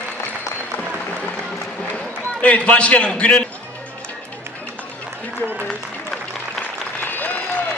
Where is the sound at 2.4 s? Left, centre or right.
Left.